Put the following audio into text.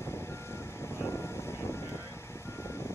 Well, we go.